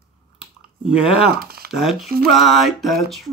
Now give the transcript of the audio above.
Yeah, that's right. That's